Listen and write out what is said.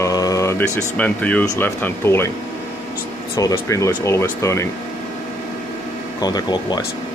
This is meant to use left-hand tooling, so the spindle is always turning counterclockwise.